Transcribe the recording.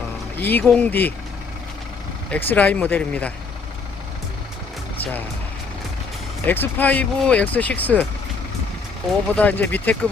20D X라인 모델입니다. 자, X5, X6 그거보다 이제 밑에 급.